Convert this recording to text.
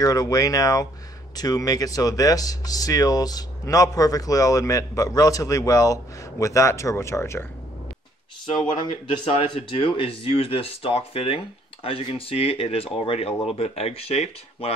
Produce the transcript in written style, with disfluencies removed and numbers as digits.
Out a way now to make it so this seals, not perfectly I'll admit, but relatively well with that turbocharger. So what I'm decided to do is use this stock fitting. As you can see, it is already a little bit egg-shaped. When